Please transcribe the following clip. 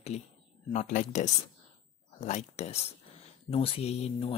Not like this, like this. No CIA, no.